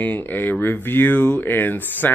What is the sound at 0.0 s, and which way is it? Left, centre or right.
Speech, left.